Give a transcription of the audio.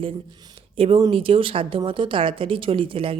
এবং নিজেও সাধ্যমতো তাড়াতাড়ি চলিতে লাগিলেন।